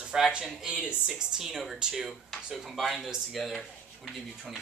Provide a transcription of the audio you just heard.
A fraction. 8 is 16 over 2, so combining those together would give you 24.